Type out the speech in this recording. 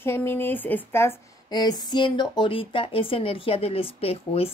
Géminis, estás siendo ahorita esa energía del espejo.